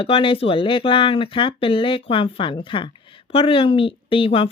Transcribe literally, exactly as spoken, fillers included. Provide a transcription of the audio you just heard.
แล้วก็ในส่วนเลขล่างนะคะ เป็นเลขความฝันค่ะ พ่อเรืองมีตีความ